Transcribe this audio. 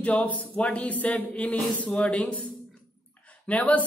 Jobs, what he said in his wordings, never.